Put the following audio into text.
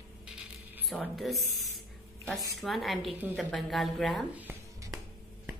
Sort this. First one, I'm taking the Bengal gram.